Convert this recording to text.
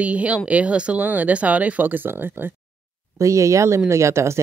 See him at her salon. That's all they focus on. But yeah, y'all let me know y'all thoughts.